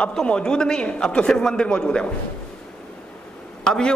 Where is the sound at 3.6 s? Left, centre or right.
Centre.